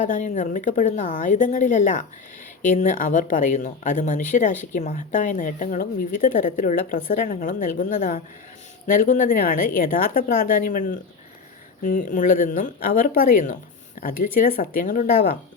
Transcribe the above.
പ്രാധാന്യം നിർമ്മിക്കപ്പെടുന്ന ആയുധങ്ങളിലല്ല എന്ന് അവർ പറയുന്നു. അത് മനുഷ്യരാശിക്ക് മഹത്തായ നേട്ടങ്ങളും വിവിധ തരത്തിലുള്ള പ്രസരണങ്ങളും നൽകുന്നതിനാണ് യഥാർത്ഥ പ്രാധാന്യമുള്ളതെന്നും അവർ പറയുന്നു. അതിൽ ചില സത്യങ്ങളുണ്ടാവാം.